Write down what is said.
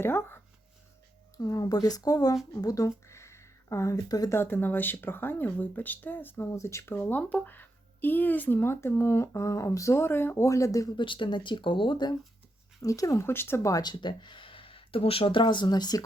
Обов'язково буду відповідати на ваші прохання, вибачте, знову зачепила лампу, і зніматиму обзори, огляди, вибачте, на ті колоди, які вам хочеться бачити. Тому що одразу на всі